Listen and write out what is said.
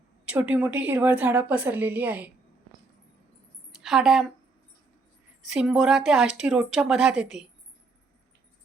छोटी मोठी हिरवळ झाडं पसरलेली आहे. हा डॅम सिंभोरा ते आष्टी रोडच्या मधात येते.